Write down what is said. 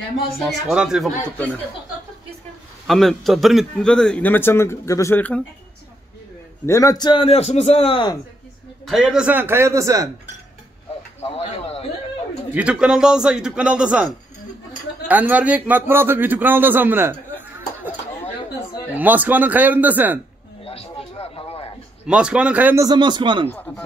Moskvadan telefon qilib turibdi ana. Hamma bir minut Ne'matjon bilan gaplashib qani. Ne'matjon, yaxshimisan? Qayerdasan? Qayerdasan? YouTube kanaldasan, YouTube kanaldasan. Anvarbek Matmuratov YouTube kanaldasan mana. Moskvaning qayerindasan? Moskvaning qayerindasan, Moskvaning?